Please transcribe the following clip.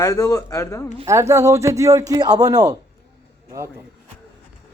Erdal mı? Erdal Hoca diyor ki abone ol. Rahat ol.